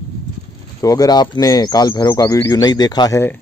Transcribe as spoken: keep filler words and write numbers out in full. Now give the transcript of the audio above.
तो अगर आपने काल भैरव का वीडियो नहीं देखा है।